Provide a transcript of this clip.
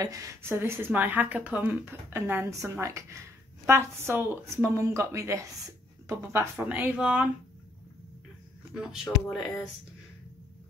So this is my Haakaa pump, and then some like bath salts. My mum got me this bubble bath from Avon. I'm not sure what it is.